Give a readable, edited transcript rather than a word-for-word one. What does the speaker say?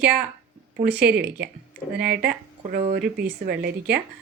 പുളിശ്ശേരി വയ്ക്കാം. അതിനായിട്ട് ഒരു പീസ് വെള്ളരിക്ക.